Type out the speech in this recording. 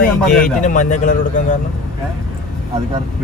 ഗേറ്റിന് മഞ്ഞ കളർ കൊടുക്കാൻ കാരണം അത്.